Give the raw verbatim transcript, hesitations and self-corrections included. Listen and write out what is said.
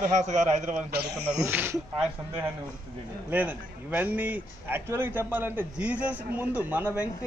Has గారు హైదరాబాద్ నుంచి అడుగుతున్నారు, ఆయన సందేహాన్ని నివృత్తి చేయండి. లేదండి, ఇవన్నీ యాక్చువల్గా చెప్పాలంటే జీసస్ ముందు మన వెంకట.